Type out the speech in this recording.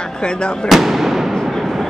Kako je dobro.